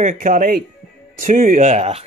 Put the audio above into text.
Kart 8 2.